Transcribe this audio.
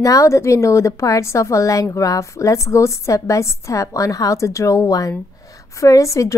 Now that we know the parts of a line graph, let's go step by step on how to draw one. First, we